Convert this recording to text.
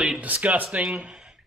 Disgusting.